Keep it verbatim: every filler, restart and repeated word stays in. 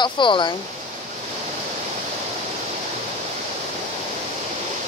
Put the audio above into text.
Not falling.